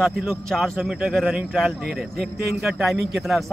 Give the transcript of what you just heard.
साथी लोग 400 मीटर का रनिंग ट्रायल दे रहे, देखते हैं इनका टाइमिंग कितना।